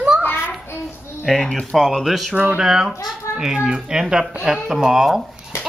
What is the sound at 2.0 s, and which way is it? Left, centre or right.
Speech, centre.